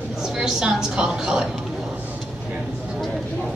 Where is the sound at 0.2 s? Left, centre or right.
Centre.